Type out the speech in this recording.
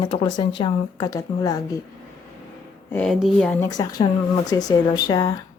Natuklasan siyang kachat mo lagi. Eh di yan, next action, magseselos siya.